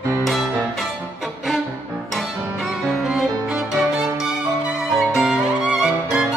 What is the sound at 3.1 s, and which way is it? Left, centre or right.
Violin, centre.